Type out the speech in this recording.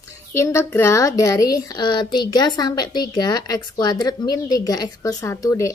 Integral dari 3 sampai 3 x kuadrat min 3x plus 1 dx.